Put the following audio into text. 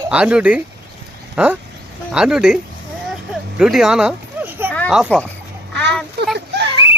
On duty, on duty, duty Ana ఆఫా?